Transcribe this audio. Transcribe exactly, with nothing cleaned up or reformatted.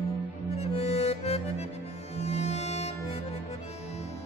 (no speech)